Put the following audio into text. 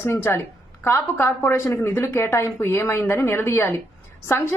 ప్రశ్నించాలి. కాపు కార్పొరేషన్కి నిధులు కేటాయింపు ఏమైందని నిలదీయాలి. సంక్షేమ.